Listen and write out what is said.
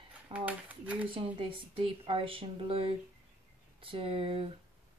Of using this deep ocean blue to